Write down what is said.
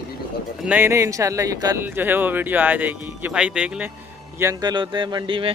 नहीं नहीं, इंशाल्लाह ये कल जो है वो वीडियो आ जाएगी। ये भाई देख लें, ये अंकल होते हैं मंडी में।